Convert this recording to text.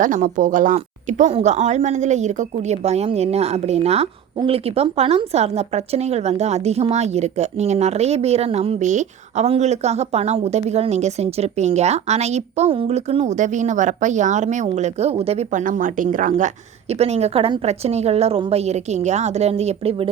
நம்ம போகலாம். இப்போ உங்கள் ஆழ்மனதில் இருக்கக்கூடிய பயம் என்ன அப்படின்னா, உங்களுக்கு இப்போ பணம் சார்ந்த பிரச்சனைகள் வந்து அதிகமாக இருக்குது. நீங்கள் நிறைய பேரை நம்பி அவங்களுக்காக பண உதவிகள் நீங்கள் செஞ்சுருப்பீங்க. ஆனால் இப்போ உங்களுக்குன்னு உதவின்னு வரப்போ யாருமே உங்களுக்கு உதவி பண்ண மாட்டேங்கிறாங்க. இப்போ நீங்கள் கடன் பிரச்சனைகளில் ரொம்ப இருக்கீங்க. அதுலேருந்து எப்படி